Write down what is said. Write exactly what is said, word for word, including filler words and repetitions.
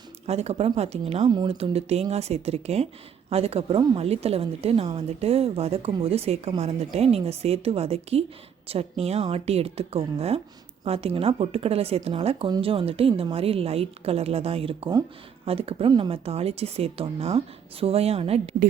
அதுக்கப்புறம் பார்த்திங்கன்னா மூணு துண்டு தேங்காய் சேர்த்துருக்கேன். அதுக்கப்புறம் மல்லித்தழை வந்துட்டு நான் வந்துட்டு வதக்கும் போது சேர்க்க மறந்துட்டேன். நீங்கள் சேர்த்து வதக்கி சட்னியாக ஆட்டி எடுத்துக்கோங்க. பார்த்திங்கன்னா பொட்டுக்கடலை சேர்த்தனால கொஞ்சம் வந்துட்டு இந்த மாதிரி லைட் கலரில் தான் இருக்கும். அதுக்கப்புறம் நம்ம தாளித்து சேர்த்தோன்னா சுவையான.